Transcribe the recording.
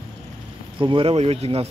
From wherever you're watching us.